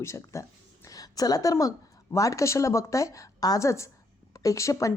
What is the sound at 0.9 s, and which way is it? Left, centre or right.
A woman's voice, left.